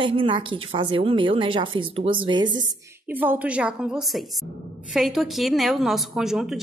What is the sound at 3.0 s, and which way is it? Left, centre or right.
A woman's voice, centre.